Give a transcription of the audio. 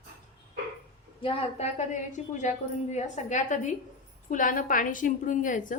या हरताळका देवीची पूजा करून घेऊया. सगळ्यात आधी फुलानं पाणी शिंपडून घ्यायचं.